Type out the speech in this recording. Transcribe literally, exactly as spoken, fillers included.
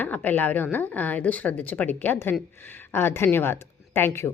അപ്പോൾ എല്ലാവരും ഒന്ന് ഇത് ശ്രദ്ധിച്ച് പഠിക്കുക. ധൻ ധന്യവാദ്. Thank you.